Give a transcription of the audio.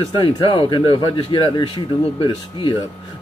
This thing talking though, if I just get out there shooting a little bit of skip.